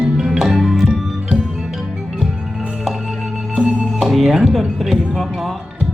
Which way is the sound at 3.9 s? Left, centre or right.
Centre.